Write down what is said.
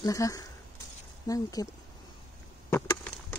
นะคะ นั่งเก็บ